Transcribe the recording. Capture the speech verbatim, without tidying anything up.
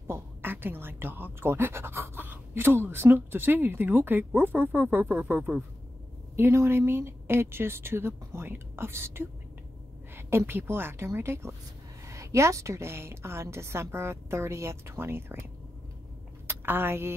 Acting like dogs, going, you told us not to say anything, okay. Ruff, ruff, ruff, ruff, ruff, ruff, ruff. You know what I mean? It just to the point of stupid. And people acting ridiculous. Yesterday, on December thirtieth, twenty-three, I